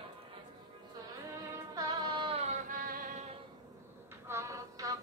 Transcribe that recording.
सुनता है। हम सब।